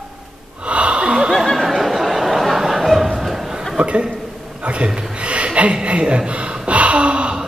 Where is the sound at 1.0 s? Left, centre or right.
Right.